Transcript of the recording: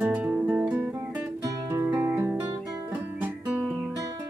(no speech)